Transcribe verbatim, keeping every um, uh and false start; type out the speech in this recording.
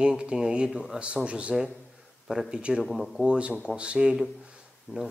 Que tenha ido a São José para pedir alguma coisa, um conselho, não.